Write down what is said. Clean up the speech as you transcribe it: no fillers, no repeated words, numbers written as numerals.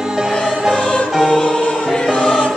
And the glory.